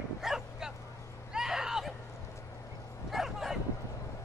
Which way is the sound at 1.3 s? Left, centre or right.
Centre.